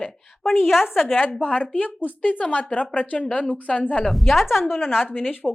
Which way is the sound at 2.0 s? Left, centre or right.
Left.